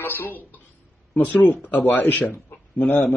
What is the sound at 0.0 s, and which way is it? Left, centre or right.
Speech, left.